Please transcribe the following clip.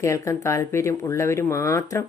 കേൾക്കാൻ താല്പര്യം ഉള്ളവർ മാത്രം.